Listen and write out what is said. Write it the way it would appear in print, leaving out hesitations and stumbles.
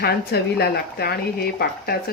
छान चवीला लागतं. आणि हे पाकटाचं.